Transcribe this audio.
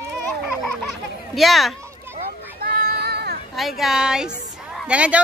Dia. Hai guys. Jangan jauh.